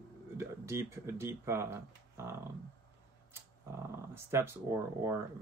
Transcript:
Deep steps or